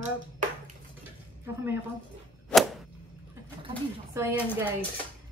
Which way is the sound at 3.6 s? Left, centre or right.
Centre.